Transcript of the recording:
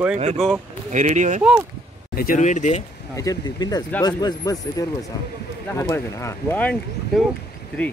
Going to go. Ready होय? ह्याच्यावर wait दे, ह्याच्यावर दे, बिंदास. बस बस बस, ह्याच्यावर बस. हा, झोपायचं ना. हा. 1 2 3.